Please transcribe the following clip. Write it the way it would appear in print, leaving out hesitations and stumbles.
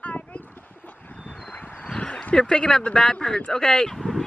You're picking up the bad parts, okay.